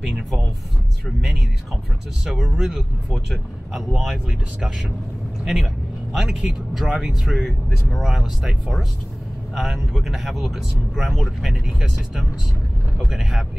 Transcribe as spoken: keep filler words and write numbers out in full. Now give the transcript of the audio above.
Been involved through many of these conferences, so we're really looking forward to a lively discussion. Anyway, I'm gonna keep driving through this Mariala State Forest, and we're gonna have a look at some groundwater dependent ecosystems. We're gonna have